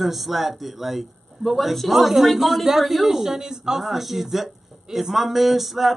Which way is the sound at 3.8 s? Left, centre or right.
Centre.